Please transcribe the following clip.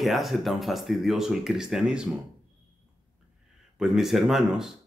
Que hace tan fastidioso el cristianismo? Pues, mis hermanos,